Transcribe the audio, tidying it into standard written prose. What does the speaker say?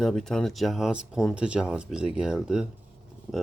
Bir tane cihaz, ponte cihaz bize geldi.